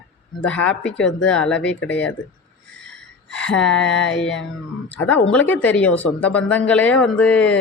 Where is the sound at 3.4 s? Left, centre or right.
Left.